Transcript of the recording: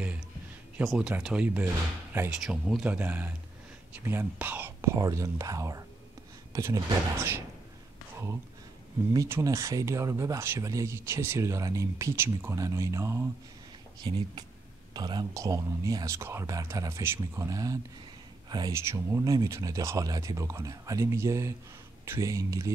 یه قدرت هایی به رئیس جمهور دادن که می‌گن pardon power، بتونه ببخشه. خب می‌تونه خیلی ها رو ببخشه، ولی اگه کسی رو دارن impeach می‌کنن و اینا، یعنی دارن قانونی از کار برطرفش می‌کنن، رئیس جمهور نمی‌تونه دخالتی بکنه. ولی می‌گه توی انگلیس.